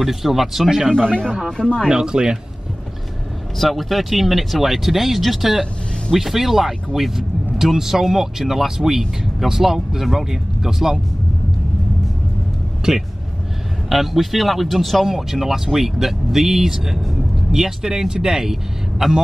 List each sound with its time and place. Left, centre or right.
0.0 s speech: centre
0.7 s speech: right
0.9 s speech: left
1.9 s speech: right
3.5 s speech: centre
13.8 s speech: centre